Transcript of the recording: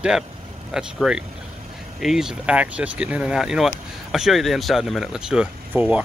Step, that's great. Ease of access, getting in and out. You know what? I'll show you the inside in a minute. Let's do a full walk.